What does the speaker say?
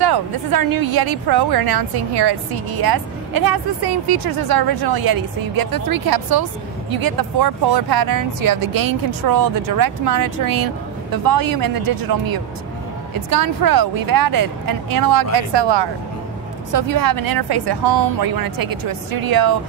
So this is our new Yeti Pro we're announcing here at CES. It has the same features as our original Yeti. So you get the 3 capsules, you get the 4 polar patterns, you have the gain control, the direct monitoring, the volume, and the digital mute. It's gone pro. We've added an analog XLR. So if you have an interface at home or you want to take it to a studio,